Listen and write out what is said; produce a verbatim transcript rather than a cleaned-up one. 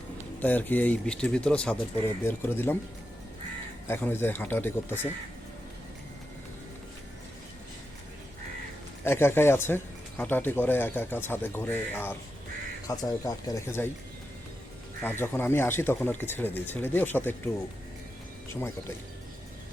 তাই আর কি এই বৃষ্টির ভিতরেও ছাদের পরে বের করে দিলাম। এখন ওই যে হাঁটাহাঁটি করতেছে, একা একাই আছে, হাঁটাহাঁটি করে একা একা ছাদে ঘুরে, আর খাঁচায় ওকে আটকে রেখে যাই। আর যখন আমি আসি তখন আর কি ছেড়ে দিই, ছেড়ে দিয়ে ওর সাথে একটু সময় কাটাই।